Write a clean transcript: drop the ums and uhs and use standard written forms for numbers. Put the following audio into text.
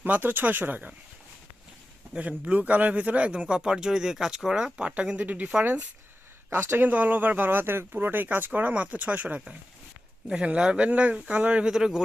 মাত্র 600 টাকা। দেখেন ব্লু কালারের ভিতরে একদম কপার জরি দিয়ে কাজ করা, পাটটা কিন্তু একটু ডিফারেন্স, কাজটা কিন্তু অল ওভার 12 হাতের পুরোটাই কাজ করা, মাত্র 600 টাকা। দেখেন ল্যাভেন্ডার কালারের ভিতরে।